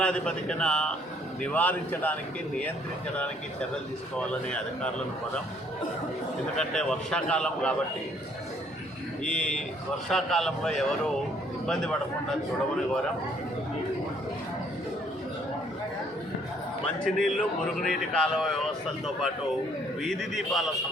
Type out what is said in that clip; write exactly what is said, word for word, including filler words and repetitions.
ప్రాతిపదికన నివారించడానికి, నియంత్రించడానికి చర్యలు తీసుకోవాలని అధికారులను కోరాం. ఎందుకంటే వర్షాకాలం కాబట్టి ఈ వర్షాకాలంలో ఎవరు ఇబ్బంది పడకుండా చూడమని కోరాం. మంచినీళ్ళు, మురుగునీటి కాలువ వ్యవస్థలతో పాటు వీధి దీపాల.